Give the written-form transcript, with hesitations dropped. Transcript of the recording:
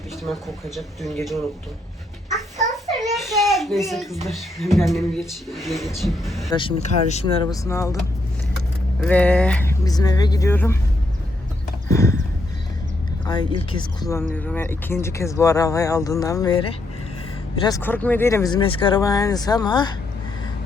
Büyük ihtimal kokacak. Dün gece unuttum. Neyse kızlar. Ben bir annemi geçeyim. Ben şimdi kardeşimin arabasını aldım. Ve bizim eve gidiyorum. Ay, ilk kez kullanıyorum. Yani ikinci kez bu arabayı aldığından beri. Biraz korkmuyor değilim. Bizim eski arabanın aynısı ama.